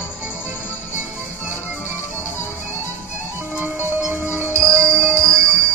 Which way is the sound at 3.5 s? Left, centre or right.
Right.